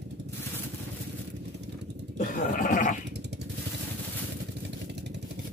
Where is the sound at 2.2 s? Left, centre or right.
Left.